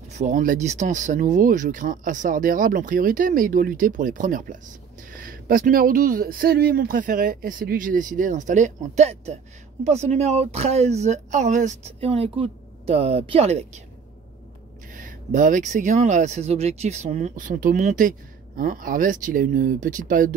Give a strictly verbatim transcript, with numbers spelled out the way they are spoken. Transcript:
Il faut rendre la distance à nouveau, je crains Assard d'Érable en priorité, mais il doit lutter pour les premières places. Passe numéro douze, c'est lui mon préféré, et c'est lui que j'ai décidé d'installer en tête. On passe au numéro treize, Harvest, et on écoute euh, Pierre Lévesque. Bah avec ses gains, là, ses objectifs sont, sont au monté. Hein. Harvest, il a une petite période de